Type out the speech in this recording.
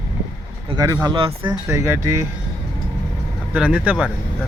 তো গাড়ি ভালো আছে, তো এই গাড়িটি আপনারা নিতে পারেন।